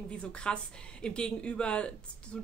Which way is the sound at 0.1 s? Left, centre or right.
Left.